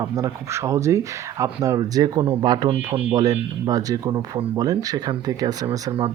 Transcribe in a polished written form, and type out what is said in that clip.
আপনারা খুব সহজেই আপনার যে কোনো বাটন ফোন বলেন বা যে কোনো ফোন বলেন, সেখান থেকে SMS এর মাধ্যমে।